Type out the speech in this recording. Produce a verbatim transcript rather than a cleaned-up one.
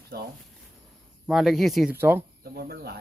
สอง บ้านเลขที่สี่สิบสอง ตำบลบ้านหวาย